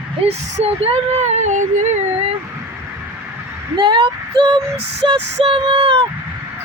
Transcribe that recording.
Hissedemedim. Ne yaptımsa sana.